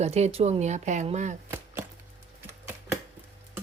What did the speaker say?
เทศช่วงนี้แพงมาก